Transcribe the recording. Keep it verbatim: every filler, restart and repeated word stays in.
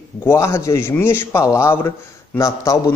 Guarde as minhas palavras na tábua.